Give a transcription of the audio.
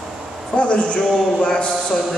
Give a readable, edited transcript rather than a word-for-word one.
Father Joel last Sunday.